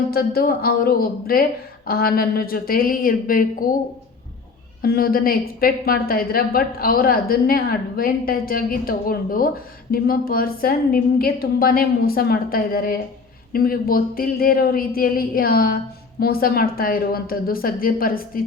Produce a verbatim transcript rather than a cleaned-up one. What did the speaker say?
ಅಂಥದ್ದು ಅವರು ಒಬ್ಬರೇ ನನ್ನ ಜೊತೆಯಲ್ಲಿ ಇರಬೇಕು ಅನ್ನೋದನ್ನು ಎಕ್ಸ್ಪೆಕ್ಟ್ ಮಾಡ್ತಾ ಇದ್ದಾರೆ. ಬಟ್ ಅವರು ಅದನ್ನೇ ಅಡ್ವಾಂಟೇಜಾಗಿ ತಗೊಂಡು ನಿಮ್ಮ ಪರ್ಸನ್ ನಿಮಗೆ ತುಂಬಾ ಮೋಸ ಮಾಡ್ತಾ ಇದ್ದಾರೆ. ನಿಮಗೆ ಗೊತ್ತಿಲ್ಲದೆ ಇರೋ ರೀತಿಯಲ್ಲಿ ಮೋಸ ಮಾಡ್ತಾ ಇರುವಂಥದ್ದು ಸದ್ಯ ಪರಿಸ್ಥಿತಿ.